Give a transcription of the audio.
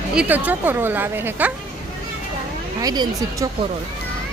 એ તો ચોકો રોલ આવે છે કા? Hide and seek choco roll.